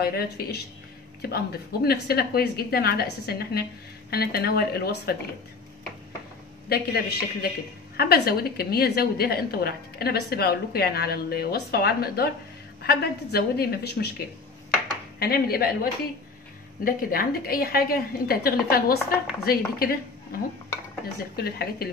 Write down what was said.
شعيرات، في قشر، بتبقى نضيفه. وبنغسلها كويس جدا على أساس ان إحنا هنتناول الوصفة ديت. ده كده بالشكل ده كده. حابة تزودي الكمية زوديها انت وراحتك، أنا بس بقول لكم يعني على الوصفة وعلى المقدار، وحابة انت تزودي مفيش مشكلة. هنعمل إيه بقى دلوقتي؟ ده كده عندك اي حاجة انت هتغلي فيها الوصفة زي دي كده اهو، نزل كل الحاجات اللي.